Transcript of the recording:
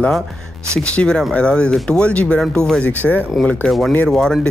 தான். 6 GB RAM, அதாவது இது 12 GB RAM 256, உங்களுக்கு 1 இயர் வாரண்டி.